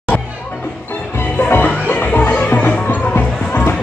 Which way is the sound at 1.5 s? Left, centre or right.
Left.